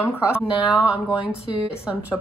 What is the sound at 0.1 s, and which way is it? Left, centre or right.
Speech, centre.